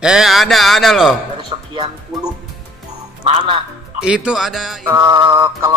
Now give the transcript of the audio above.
Ada loh. Dari sekian puluh mana? Itu ada. Kalau.